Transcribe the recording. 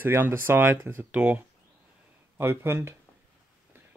To the underside, there's a door opened.